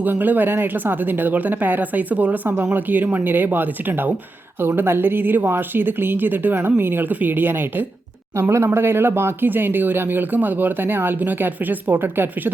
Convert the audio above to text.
അസുഖങ്ങൾ വരാനായിട്ടുള്ള സാധ്യതയുണ്ട്. അതുപോലെ തന്നെ പാരാസൈറ്റ്സ് പോലുള്ള സംഭവങ്ങളൊക്കെ ഈ ഒരു മണ്ണിരയെ ബാധിച്ചിട്ടുണ്ടാവും. അതുകൊണ്ട് നല്ല രീതിയിൽ വാഷ് ചെയ്ത് ക്ലീൻ ചെയ്തിട്ട് വേണം മീനുകൾക്ക് ഫീഡ് ചെയ്യാനായിട്ട്. നമ്മൾ നമ്മുടെ കയ്യിലുള്ള ബാക്കി ജയൻറ്റ് ഗൗരാമികൾക്കും അതുപോലെ തന്നെ albino catfish, spotted catfish.